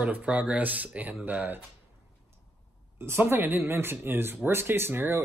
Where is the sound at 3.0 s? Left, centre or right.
Right.